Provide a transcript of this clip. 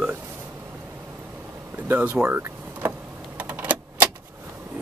But it does work.